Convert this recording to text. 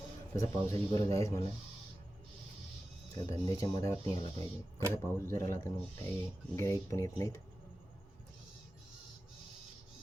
तसं पावसाची गरज आहेच म्हणा, तर धंद्याच्या मधात नाही आला पाहिजे. कसं पाऊस जर आला तर मग काही गिऱ्हाईक पण येत नाहीत.